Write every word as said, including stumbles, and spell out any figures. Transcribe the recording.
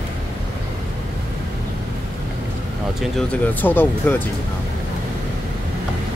好，今天就是这个臭豆腐特辑啊。